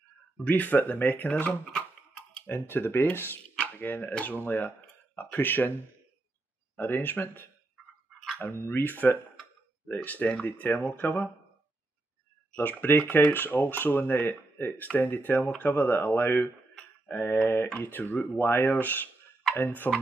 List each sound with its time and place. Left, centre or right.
0.4 s speech: left
1.3 s speech: centre
2.7 s speech: left
6.8 s speech: left
8.9 s speech: left
12.5 s speech: left